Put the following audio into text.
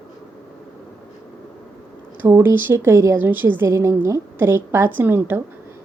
थोडीशी कैरी अजून शिजलेली नाही आहे, तर एक 5 मिनटं.